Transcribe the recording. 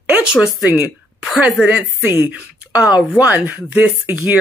Interesting presidency run this year.